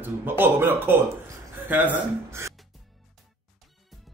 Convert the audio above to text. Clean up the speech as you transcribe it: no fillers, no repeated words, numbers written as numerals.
Too. But oh, but we're not cold. You understand?